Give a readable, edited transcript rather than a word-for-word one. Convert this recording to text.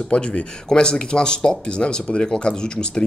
Pode ver. Como essas aqui são as tops, né? Você poderia colocar dos últimos 30.